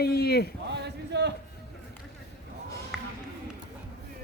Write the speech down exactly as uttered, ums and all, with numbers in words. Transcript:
이.